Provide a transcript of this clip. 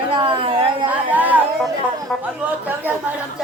ஐயோ, தேவையா மேடம்.